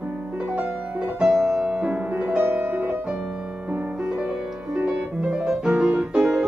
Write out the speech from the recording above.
(no speech)